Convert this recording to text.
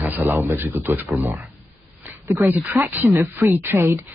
Has allowed Mexico to export more. The great attraction of free trade.